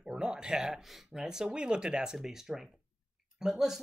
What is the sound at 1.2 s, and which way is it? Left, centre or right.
Speech, centre.